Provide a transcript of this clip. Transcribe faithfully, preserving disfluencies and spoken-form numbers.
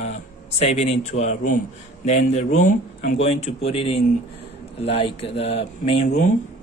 Save it into a room. Then the room, I'm going to put it in like the main room.